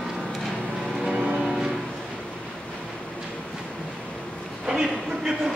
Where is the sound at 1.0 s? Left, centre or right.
Centre.